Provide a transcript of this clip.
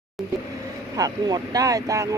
ผักหมดได้ตังค์